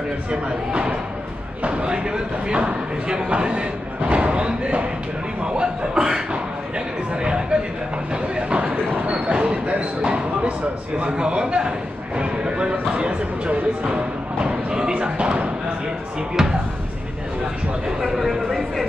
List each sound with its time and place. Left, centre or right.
0.3 s a man's voice: right
8.1 s a sound: right
8.9 s speech: right
16.4 s speech: centre
18.0 s speech: centre